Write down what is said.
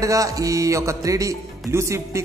ఈ యొక్క 3D Lucy.